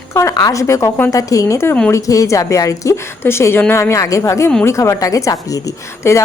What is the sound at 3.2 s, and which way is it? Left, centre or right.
A woman's voice, left.